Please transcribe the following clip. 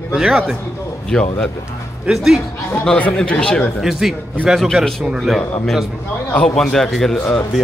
Llegaste. Yo, that. It's deep. No, that's some intricate shit right there. It's deep. You guys will get it sooner or later. Yeah, I mean, I hope one day I could get be.